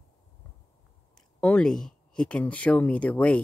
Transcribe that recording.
Only he can show me the way.